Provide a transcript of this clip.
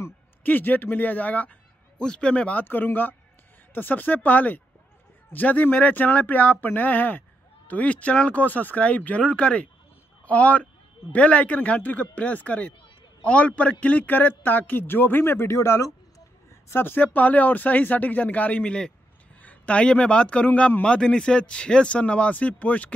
किस डेट में लिया जाएगा, उस पर मैं बात करूंगा। तो सबसे पहले यदि मेरे चैनल पे आप नए हैं तो इस चैनल को सब्सक्राइब जरूर करें और बेल आइकन घंटी को प्रेस करें, ऑल पर क्लिक करें ताकि जो भी मैं वीडियो डालूं सबसे पहले और सही सटीक जानकारी मिले। तो आइए मैं बात करूंगा मध्य निषेध 689 पोस्ट।